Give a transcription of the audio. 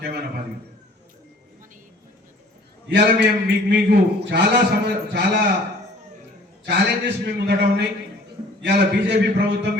ముఖ్యమైన పదవి. ఇవాళ మేము మీకు చాలా ఛాలెంజెస్ మీ ముందట ఉన్నాయి. ఇవాళ బీజేపీ ప్రభుత్వం.